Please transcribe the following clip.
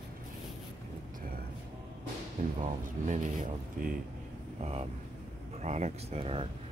It involves many of the products that are